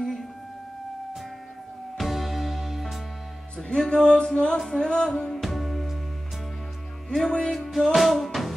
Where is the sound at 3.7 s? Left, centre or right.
Centre.